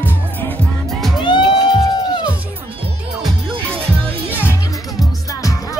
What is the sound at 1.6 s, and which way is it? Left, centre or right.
Music, left.